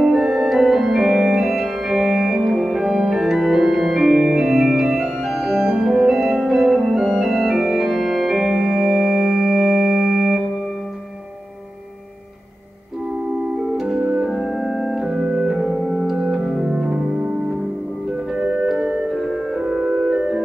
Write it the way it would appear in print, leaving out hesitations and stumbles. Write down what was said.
(no speech)